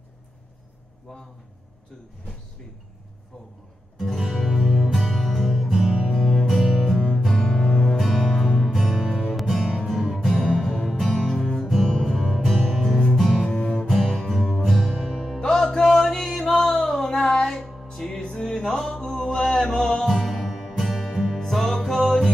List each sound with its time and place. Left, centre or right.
4.0 s music: centre
5.7 s music: centre
6.1 s music: centre
8.0 s music: centre
13.5 s music: centre
14.1 s music: centre
15.5 s chant: centre
18.2 s music: left
18.7 s mantra: centre
20.1 s music: centre